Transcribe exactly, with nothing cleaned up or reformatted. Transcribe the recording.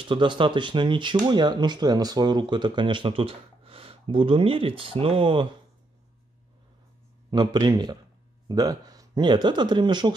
Что достаточно ничего. Я, ну что, я на свою руку это, конечно, тут буду мерить, но, например, да. Нет, этот ремешок.